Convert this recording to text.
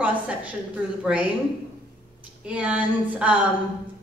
Cross-section through the brain. And